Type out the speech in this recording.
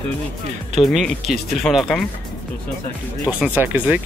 4200. 4200. Telefon raqami? 98 98lik.